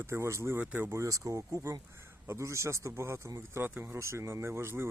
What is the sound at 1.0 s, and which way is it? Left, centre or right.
Speech, right.